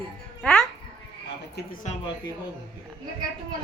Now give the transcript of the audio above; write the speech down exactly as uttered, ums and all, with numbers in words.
हा. आता किती सांभाळते बघ.